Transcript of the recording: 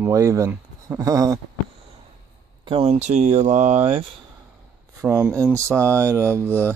Waving. Coming to you live from inside of the